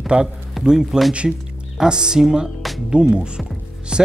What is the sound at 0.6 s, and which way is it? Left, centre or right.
Speech, centre.